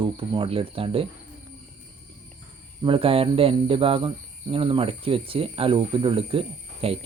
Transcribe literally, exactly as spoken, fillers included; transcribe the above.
Loop മോഡലെടുത്താണ്ട് നമ്മൾ കയറിന്റെ end ഭാഗം ഇങ്ങനെ ഒന്ന് മടക്കി വെച്ച് ആ ലൂപ്പിന്റെ ഉള്ളിലേക്ക് കയറ്റി.